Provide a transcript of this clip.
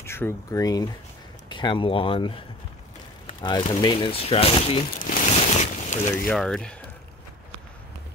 TruGreen ChemLawn as a maintenance strategy for their yard.